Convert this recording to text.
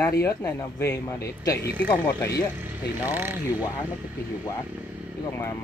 Larius này là về mà để trị cái con bò trĩ á, thì nó hiệu quả, nó cực kỳ hiệu quả. Chứ còn mà.